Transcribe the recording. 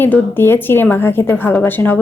দুধ দিয়ে চিড়ে মাখা খেতে ভালোবাসেন।